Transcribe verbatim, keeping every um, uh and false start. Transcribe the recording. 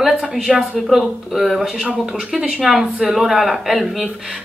Polecam i wzięłam sobie produkt, właśnie szampon, który już kiedyś miałam z L'Oreala Elvive.